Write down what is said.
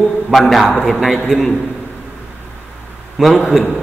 ບັນດາປະເທດນາຍທຶນເມືອງຂຶ້ນ.